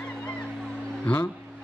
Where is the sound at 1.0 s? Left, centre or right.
Left.